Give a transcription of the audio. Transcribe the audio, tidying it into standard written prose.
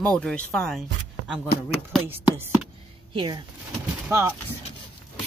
Motor is fine. I'm going to replace this here box.